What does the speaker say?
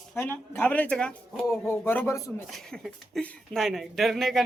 है ना? घाबरायचं का? हो, बरोबर सुमित. नाही, डरने का.